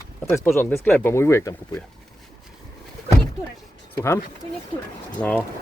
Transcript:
A to jest porządny sklep, bo mój wujek tam kupuje. Tylko niektóre rzeczy. Słucham? Tylko niektóre. No.